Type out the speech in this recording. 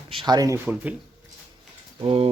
সারেনি fulfil. ও।